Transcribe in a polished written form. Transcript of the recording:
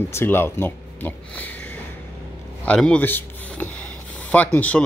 Chill out, no, no. I remove this fucking solenoid.